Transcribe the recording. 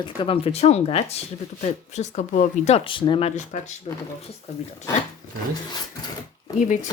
Tylko Wam wyciągać, żeby tutaj wszystko było widoczne. Mariusz patrzy, żeby to było wszystko widoczne. I.